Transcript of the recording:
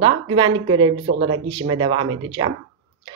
Güvenlik görevlisi olarak işime devam edeceğim.